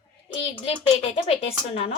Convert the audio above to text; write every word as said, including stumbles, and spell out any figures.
ఈ ఇడ్లీ ప్లేట్ అయితే పెట్టేస్తున్నాను.